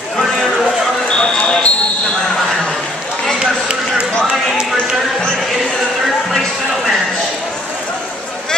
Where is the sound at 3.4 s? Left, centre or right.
Centre.